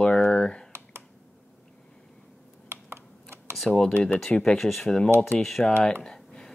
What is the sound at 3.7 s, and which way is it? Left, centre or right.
Speech, centre.